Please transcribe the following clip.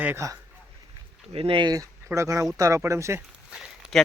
ખા. તો એને થોડા ઘણા ઉતારવા પડે એમ છે. ક્યાંક.